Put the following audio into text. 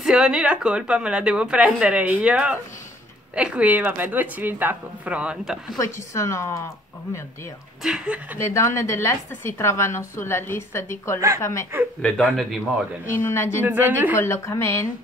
La colpa me la devo prendere io. E qui, vabbè, due civiltà a confronto. Poi ci sono, oh mio Dio, le donne dell'Est si trovano sulla lista di collocamento. Le donne di Modena. In un'agenzia di collocamento.